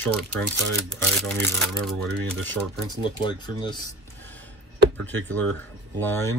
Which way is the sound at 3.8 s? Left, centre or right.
Centre.